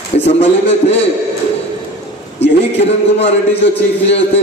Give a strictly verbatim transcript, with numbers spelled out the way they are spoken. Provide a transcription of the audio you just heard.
Assembly में थे। यही किरण कुमार रेड्डी जो चीफ मिनिस्टर थे।